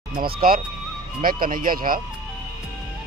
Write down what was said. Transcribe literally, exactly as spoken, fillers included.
नमस्कार, मैं कन्हैया झा।